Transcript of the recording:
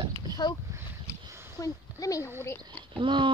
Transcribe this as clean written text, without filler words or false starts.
Let me hold it. Come on.